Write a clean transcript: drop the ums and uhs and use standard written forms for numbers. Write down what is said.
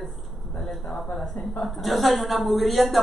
Dale el tabaco a la señora. Yo soy una mugrienta.